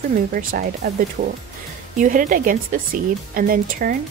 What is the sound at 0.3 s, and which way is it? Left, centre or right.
Speech, right.